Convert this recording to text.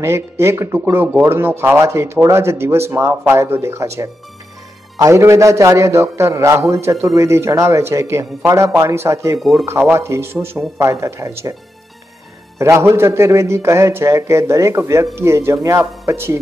અને એક ટુકડો ગોળનો ખાવાથી થોડા જ દિવસમાં ફાયદો દેખાશે. આયુર્વેદાચાર્ય ડોક્ટર રાહુલ ચતુર્વેદી જણાવે છે કે હુંફાળા પાણી સાથે ગોળ ખાવાથી શું શું ફાયદા થાય છે. રાહુલ ચતુર્વેદી કહે છે કે દરેક વ્યક્તિએ જમ્યા પછી